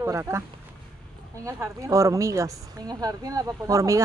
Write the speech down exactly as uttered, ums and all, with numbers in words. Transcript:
Por acá. En el jardín. Hormigas. En el jardín la va a poner. Hormigas.